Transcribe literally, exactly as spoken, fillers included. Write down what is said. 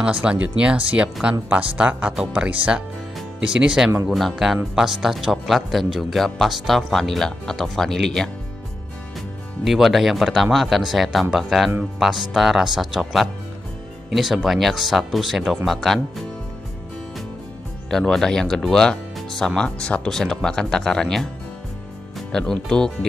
Langkah selanjutnya, siapkan pasta atau perisa. Di sini saya menggunakan pasta coklat dan juga pasta vanila atau vanili ya. Di wadah yang pertama akan saya tambahkan pasta rasa coklat. Ini sebanyak satu sendok makan. Dan wadah yang kedua sama satu sendok makan takarannya. Dan untuk di